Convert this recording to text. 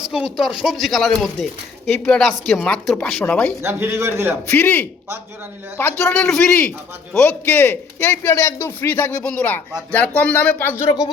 কবুতর সবজি কালারের মধ্যে। এই পেয়ারটা আজকে মাত্র 500 না ভাই? যান, ফ্রি করে দিলাম। ফ্রি? 5 জোড়া নিলে। 5 জোড়া নিলে ফ্রি। হ্যাঁ, 5 জোড়া। ওকে, এই পেয়ারটা একদম ফ্রি থাকবে বন্ধুরা। যারা কম দামে 5 জোড়া কবুতর।